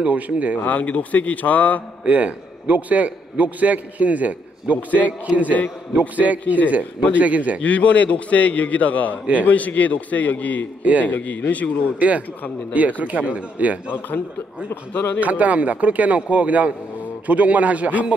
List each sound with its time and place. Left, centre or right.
0.0 s a man's voice: right
0.7 s a man's voice: left
2.0 s a man's voice: right
7.6 s a man's voice: left
9.2 s a man's voice: right
9.5 s a man's voice: left
10.8 s a man's voice: right
11.1 s a man's voice: left
12.0 s a man's voice: right
14.9 s speech: left
15.1 s a man's voice: right